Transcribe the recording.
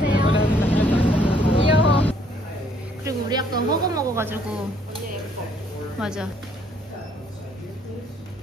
귀여워. 그리고 우리 아까 훠궈 먹어가지고. 맞아.